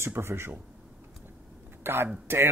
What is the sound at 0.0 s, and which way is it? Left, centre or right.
Speech, right.